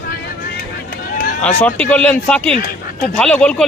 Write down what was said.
আর শটটি করলেন শাকিল, খুব ভালো গোল।